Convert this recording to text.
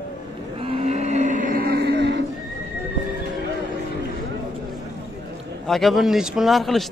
Aka, buni nechi pul narx qilishdi?